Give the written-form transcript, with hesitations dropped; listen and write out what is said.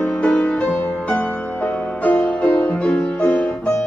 (no speech)